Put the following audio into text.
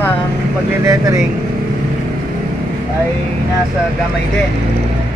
Ang pagle-lettering ay nasa gamay din.